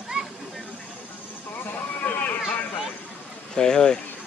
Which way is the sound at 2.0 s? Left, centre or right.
Left.